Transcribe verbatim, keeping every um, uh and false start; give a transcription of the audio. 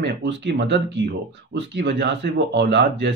में उसकी मदद की हो, उसकी वजह से वो औलाद जैसे।